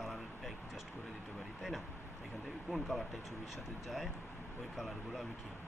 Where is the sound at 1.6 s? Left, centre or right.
Centre.